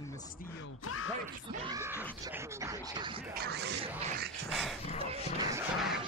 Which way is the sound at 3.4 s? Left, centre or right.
Right.